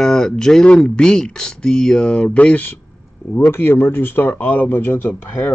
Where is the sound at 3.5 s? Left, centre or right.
Left.